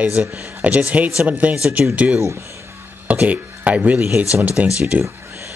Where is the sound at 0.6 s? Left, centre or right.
Right.